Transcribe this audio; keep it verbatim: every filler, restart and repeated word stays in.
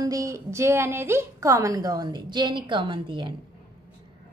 ఉంది? జే అనేది కామన్గా ఉంది. జేని కామన్ తీయండి.